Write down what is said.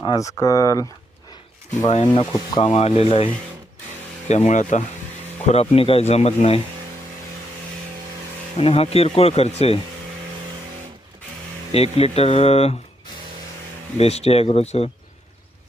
आजकाल बायांना खूप काम आलेलं आहे, त्यामुळे आता खुरापणी काही जमत नाही आणि हा किरकोळ खर्च आहे. 1 लिटर बेस्टी ॲग्रोचं.